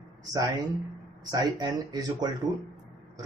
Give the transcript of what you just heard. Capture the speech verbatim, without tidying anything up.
Sine psi n is equal to.